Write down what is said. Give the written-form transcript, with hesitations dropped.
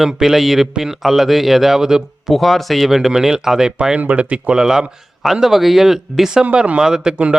பிழை இருப்பின் அல்லது ஏதாவது புகார் செய்ய வேண்டுமெனில் அதை பயன்படுத்தி கொள்ளலாம். அந்த வகையில் டிசம்பர் மாதத்துக்குண்டான